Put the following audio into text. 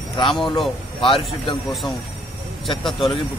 గ్రామంలో పారిశుద్ధ్యం కోసం చెత్త తొలగింపు.